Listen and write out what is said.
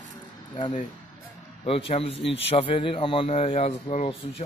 Yəni ölkəmiz inkişaf edir, amma nə yazıqlar olsun ki,